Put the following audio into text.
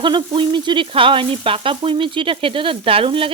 এখনো পুঁই মিচুরি খাওয়া হয়নি, পাকা পুঁই মিচুরিটা খেতে তো দারুণ লাগে।